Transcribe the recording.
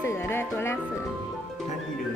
สือด้วยตัวแรกเสือ ถ้าที่ดู